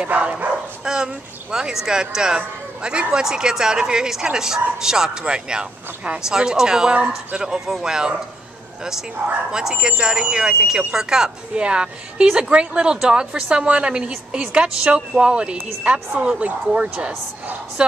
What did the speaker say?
About him? Well, he's got, I think once he gets out of here, he's kind of shocked right now. Okay. A little It's hard to tell. Overwhelmed. A little overwhelmed. So once he gets out of here, I think he'll perk up. Yeah. He's a great little dog for someone. I mean, he's got show quality. He's absolutely gorgeous. So.